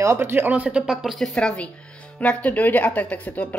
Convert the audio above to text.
Jo, protože ono se to pak prostě srazí. Ono jak to dojde a tak se to